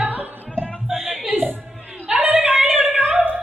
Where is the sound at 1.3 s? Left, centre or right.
Right.